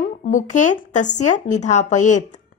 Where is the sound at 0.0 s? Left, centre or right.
Left.